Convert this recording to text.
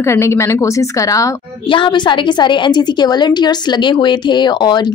करने की मैंने कोशिश करा। यहाँ पे सारे के सारे एनसीसी के वॉलंटियर्स लगे हुए थे और।